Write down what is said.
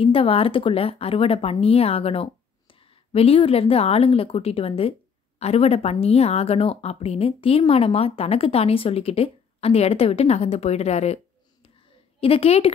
இந்த வாரத்துக்குள்ள அறுவடை பண்ணியே ஆகணும், வெளியூர்லேருந்து ஆளுங்களை கூட்டிட்டு வந்து அறுவடை பண்ணியே ஆகணும் அப்படின்னு தீர்மானமாக தனக்கு தானே சொல்லிக்கிட்டு அந்த இடத்த விட்டு நகர்ந்து போயிடுறாரு. இதை கேட்டு.